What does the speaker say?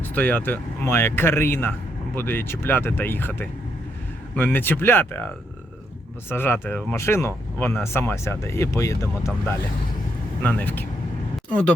Стояти має Карина. Буду її чіпляти та їхати. Ну, не чіпляти, а сажати в машину, вона сама сяде, і поїдемо там далі на Нивки. Ну, до.